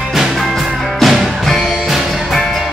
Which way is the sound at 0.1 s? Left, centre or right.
Centre.